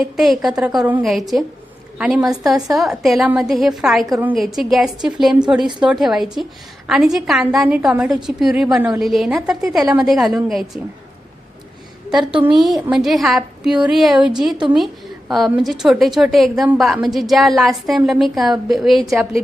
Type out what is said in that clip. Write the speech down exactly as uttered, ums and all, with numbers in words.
ते एकत्र करून घ्यायचे आणि मस्त असं तेलामध्ये हे फ्राय करून घ्यायची. गॅसची फ्लेम थोडी स्लो ठेवायची आणि जी कांदा आणि टोमॅटोची प्युरी बनवलेली आहे ना, तर ती तेलामध्ये घालून घ्यायची. तर तुम्ही म्हणजे ह्या प्युरीऐवजी तुम्ही म्हणजे छोटे छोटे एकदम बा म्हणजे ज्या लास्ट टाईमला मी व्हेज आपली.